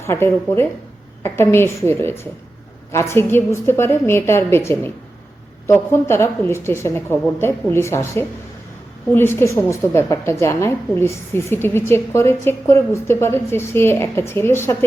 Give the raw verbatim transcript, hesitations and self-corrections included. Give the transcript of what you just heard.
খাটের ওপরে একটা মেয়ে শুয়ে রয়েছে। কাছে গিয়ে বুঝতে পারে মেয়েটা আর বেঁচে নেই। তখন তারা পুলিশ স্টেশনে খবর দেয়, পুলিশ আসে, পুলিশকে সমস্ত ব্যাপারটা জানায়। Police CCTV check করে, চেক করে বুঝতে পারে যে সে একটা ছেলের সাথে।